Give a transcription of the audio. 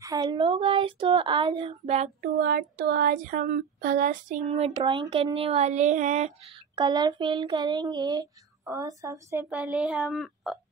Hello guys, तो आज हम back to art. तो आज हम भगत सिंह में ड्राइंग करने वाले हैं, कलर फिल करेंगे। और सबसे पहले हम।